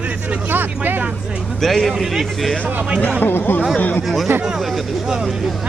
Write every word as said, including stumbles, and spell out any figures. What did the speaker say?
Так, де? Де є міліція? Можна покликати сюди міліцію?